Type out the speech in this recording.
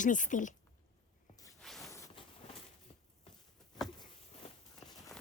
Стиль.